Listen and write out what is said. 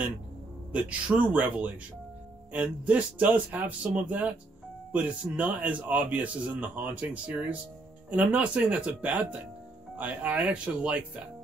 And the true revelation. And this does have some of that, but it's not as obvious as in the Haunting series. And I'm not saying that's a bad thing. I actually like that.